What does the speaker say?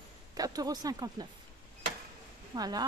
4,59 €. Voilà.